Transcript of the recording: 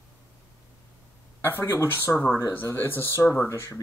I forget which server it is. It's a server distribution.